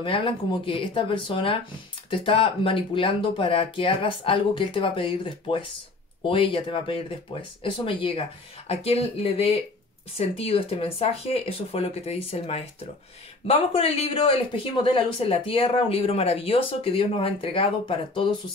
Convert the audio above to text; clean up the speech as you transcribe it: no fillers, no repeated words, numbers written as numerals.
Me hablan como que esta persona te está manipulando para que hagas algo que él te va a pedir después, o ella te va a pedir después. Eso me llega. A quien le dé sentido este mensaje, eso fue lo que te dice el maestro. Vamos con el libro El espejismo de la luz en la tierra, un libro maravilloso que Dios nos ha entregado para todos sus